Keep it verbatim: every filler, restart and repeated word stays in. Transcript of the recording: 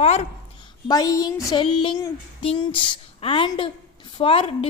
Buying, selling things and for.